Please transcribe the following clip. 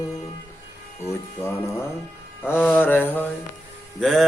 Hojpana hare hoi,